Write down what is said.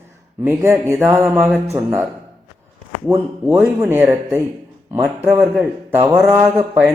மிக நிதானமாகச் சொன்னார். உன் ஓய்வு நேரத்தை மற்றவர்கள் தவறாக.